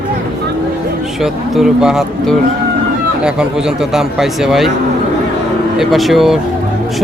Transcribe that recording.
70-72 এখন পর্যন্ত দাম পাইছে ভাই। এপাশেও।